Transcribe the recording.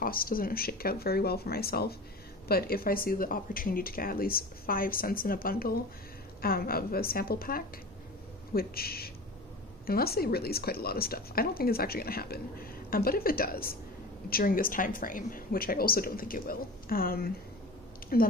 Cost doesn't shake out very well for myself, but if I see the opportunity to get at least 5 cents in a bundle of a sample pack, which, unless they release quite a lot of stuff, I don't think it's actually going to happen. But if it does during this time frame, which I also don't think it will, then